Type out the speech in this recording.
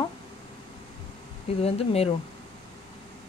இது வந்து மெரூன்.